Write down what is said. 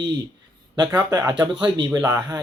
นะครับ แต่อาจจะไม่ค่อยมีเวลาให้